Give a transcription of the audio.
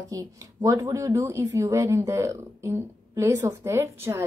What would you do if you were in place of their child?